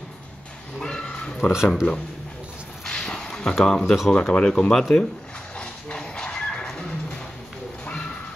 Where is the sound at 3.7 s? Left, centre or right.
Centre.